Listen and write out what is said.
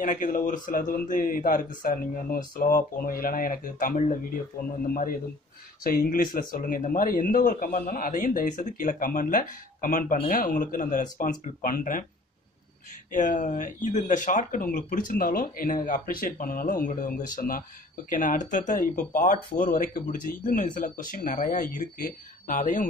எனக்கு இதில் ஒரு சில இது வந்து இதாக இருக்குது சார், நீங்கள் இன்னும் ஸ்லோவாக போகணும், இல்லைனா எனக்கு தமிழில் வீடியோ போடணும், இந்த மாதிரி எதுவும் ஸோ இங்கிலீஷில் சொல்லுங்கள், இந்த மாதிரி எந்த ஒரு கமெண்ட் இருந்தாலும் அதையும் தயவுசெய்து கீழே கமெண்டில் கமெண்ட் பண்ணுங்கள். உங்களுக்கு நான் அந்த ரெஸ்பான்சிபிள் பண்ணுறேன். இது இந்த ஷார்ட்கட் உங்களுக்கு பிடிச்சிருந்தாலும் எனக்கு அப்ரிஷியேட் பண்ணனாலும் உங்களோட உங்கள் இஷ்டம் தான். ஓகே, நான் அடுத்தடுத்த இப்போ பார்ட் 4 வரைக்கும் பிடிச்சி இது இன்னும் சில கொஸ்டின் நிறையா இருக்குது, நான் அதையும்.